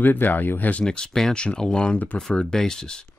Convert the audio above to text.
Qubit value has an expansion along the preferred basis.